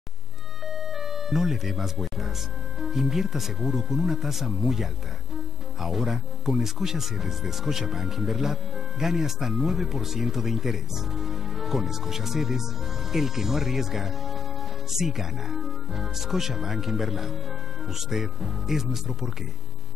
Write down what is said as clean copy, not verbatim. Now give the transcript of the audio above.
No le dé más vueltas. Invierta seguro con una tasa muy alta. Ahora, con Scotia Cedes de Scotiabank Inverlat, gane hasta 9% de interés. Con Scotia Cedes, el que no arriesga, sí gana. Scotiabank Inverlat. Usted es nuestro porqué.